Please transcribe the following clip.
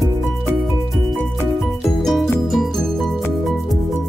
(no speech)